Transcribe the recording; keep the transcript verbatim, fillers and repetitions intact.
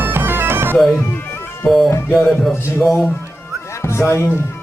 Tutaj po wiarę prawdziwą, zanim.